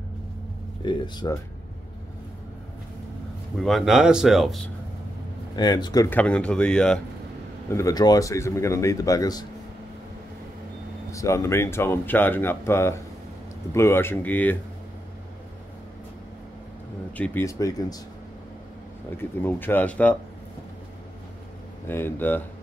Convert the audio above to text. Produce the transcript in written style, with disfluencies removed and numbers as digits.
Yeah, so we won't know ourselves. And it's good coming into the end of a dry season. We're going to need the buggers. So in the meantime, I'm charging up the Blue Ocean gear, GPS beacons. I get them all charged up, and